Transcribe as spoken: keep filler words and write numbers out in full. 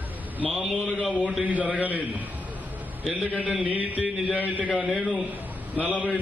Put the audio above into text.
మామూలుగా ఓటింగ్ జరగలేదు. ఎందుకంటే నీతి నిజాయితీగా నేను నలభై.